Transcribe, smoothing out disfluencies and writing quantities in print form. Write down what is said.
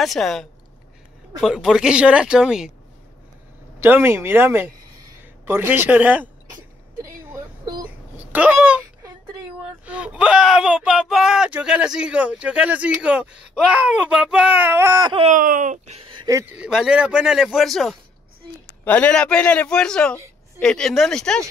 Pasa? ¿Por qué llorás, Tommy? Tommy, mírame. ¿Por qué llorás? Entre Iguazú. ¿Cómo? Entre Iguazú. ¡Vamos, papá! Chocá los cinco, chocá los cinco. ¡Vamos, papá! ¡Vamos! ¿Valió la pena el esfuerzo? Sí. ¿Valió la pena el esfuerzo? Sí. ¿En dónde estás?